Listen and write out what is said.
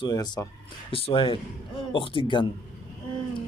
السؤال صح. السؤال: أخت الجنة.